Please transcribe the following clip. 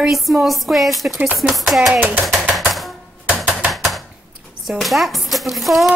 Very small squares for Christmas Day. So that's the before.